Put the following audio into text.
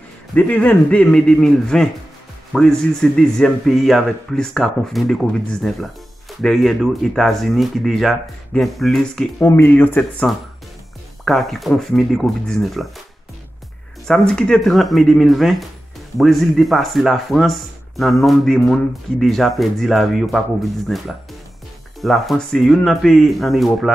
Depi 22 me 2020, Brezil se dezyèm peyi avèk plis ka konfime de kovid 19 la, dèyè do Etazini ki deja gen plis ke 1 milyon 700 ka ki konfime de kovid 19 la. Samdi ki te 30 me 2020, Brezil depase Lafrans nan nonb de moun ki deja pèdi lavi yo pa kovid 19 la. Lafrans se youn nan peyi nan Ewòp la.